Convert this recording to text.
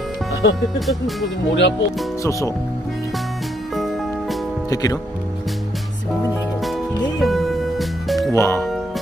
무슨 머리 아파. そうそう。できる？すごいね。綺麗よ。 와.